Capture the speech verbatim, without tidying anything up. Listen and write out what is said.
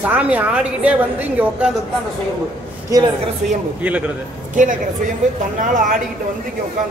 சாமி ஆடிக்கிட்டே வந்து இங்கே உட்காந்தது தான் அந்த சுயம்பு. கீழே இருக்கிற சுயம்பு, கீழே இருக்கிறது கீழே இருக்கிற சுயம்பு தன்னால் ஆடிக்கிட்டு வந்து இங்கே உட்காந்து.